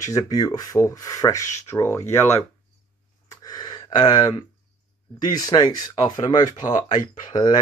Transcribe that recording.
Which is a beautiful fresh straw yellow. These snakes are for the most part a pleasure.